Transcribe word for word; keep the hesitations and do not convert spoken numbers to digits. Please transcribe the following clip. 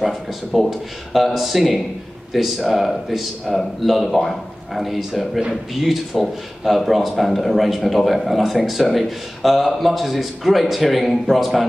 Africa support, uh, singing this, uh, this um, lullaby. And he's uh, written a beautiful uh, brass band arrangement of it. And I think certainly, uh, much as it's great hearing brass band